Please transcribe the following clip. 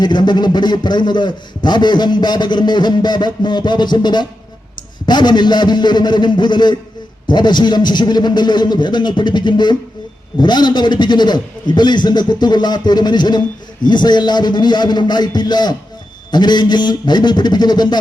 ഗ്രന്ഥങ്ങളും പറയുന്നത് പാപോഹം പാപകർമ്മോഹം പാപാത്മാ പാപസംഭവ, പാപമില്ലാതില്ലൊരു നരനും ഭൂതലെ, കോപശീലം ശിശുവിലുമുണ്ടല്ലോ എന്ന് വേദങ്ങൾ പഠിപ്പിക്കുമ്പോൾ ഖുർആൻ എന്താ പഠിപ്പിക്കുന്നത്? ഇബ്ലീസിന്റെ കുത്തുകൊള്ളാത്ത ഒരു മനുഷ്യനും ഈസയല്ലാതെ ദുനിയാവിൽ ഉണ്ടായിട്ടില്ല. അങ്ങനെയെങ്കിൽ ബൈബിൾ പഠിപ്പിക്കുന്നത് എന്താ?